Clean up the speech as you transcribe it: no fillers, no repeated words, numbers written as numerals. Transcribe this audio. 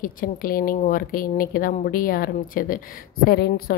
Kitchen cleaning work இன்றைக்கி தான் முடிய ஆரம்பித்தது. சரின்னு சொல்லி.